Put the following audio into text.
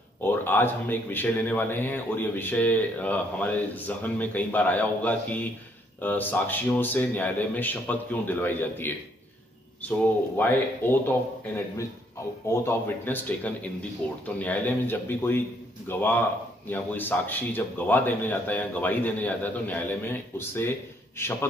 और आज हम एक विषय लेने वाले हैं और ये विषय हमारे जहन में कई बार आया होगा कि साक्षियों से न्यायालय में शपथ क्यों दिलवाई जाती है। So why oath of witness taken in the court. तो न्यायालय में जब भी कोई गवाह या कोई साक्षी जब गवाह देने जाता है या गवाही देने जाता है तो न्यायालय में उससे शपथ।